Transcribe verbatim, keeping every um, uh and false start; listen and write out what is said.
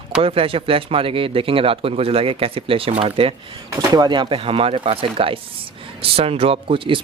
कोई फ्लैश है, फ्लैश मारेंगे, देखेंगे रात को इनको जलाएंगे कैसे फ्लैश मारते हैं। उसके बाद यहाँ पे हमारे पास है गाइस सन ड्रॉप, कुछ इस।